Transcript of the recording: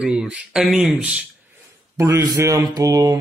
Animes, por exemplo.